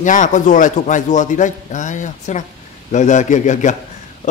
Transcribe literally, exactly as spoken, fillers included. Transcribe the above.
Nha, con rùa này thuộc loài rùa gì đây? Đây, xem nào. Rồi rồi, kìa kìa kìa.